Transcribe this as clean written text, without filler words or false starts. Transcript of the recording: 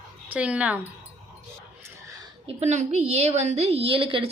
சரிங்களா? இப்போ நமக்கு ஏ வந்து 7 கிடைச்சி.